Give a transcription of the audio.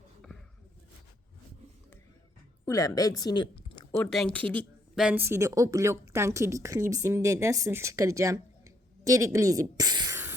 Ulan ben seni oradan kedi, ben seni o bloktan kedi klipsimde nasıl çıkaracağım? Kedi klipsim.